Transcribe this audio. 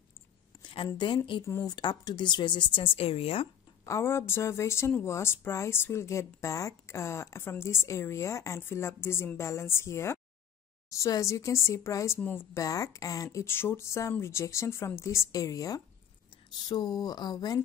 And then it moved up to this resistance area. Our observation was price will get back from this area and fill up this imbalance here. So as you can see, price moved back and it showed some rejection from this area. So when